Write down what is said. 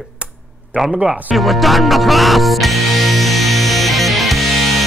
Don McGlass. With Don McGlass!